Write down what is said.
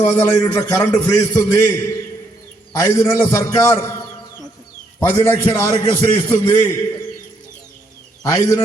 200 యూనిట్ల current free ఇస్తుంది. 5 నెలల సర్కార్ 10 లక్షల ఆరోగ్యశ్రీ ఇస్తుంది. 5.